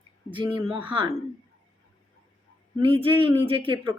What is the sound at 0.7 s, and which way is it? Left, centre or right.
Speech, centre.